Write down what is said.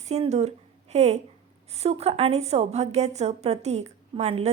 सिंदूर हे सुख आणि सौभाग्याचं प्रतीक मानलं.